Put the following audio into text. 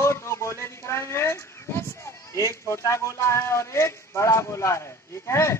दो गोले दिख रहे हैं, एक छोटा गोला है और एक बड़ा गोला है, ठीक है।